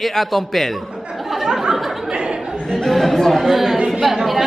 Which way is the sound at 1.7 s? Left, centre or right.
Centre.